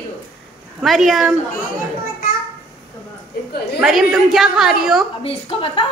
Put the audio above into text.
मरियम, मरियम तुम क्या खा रही हो? अभी इसको बताओ।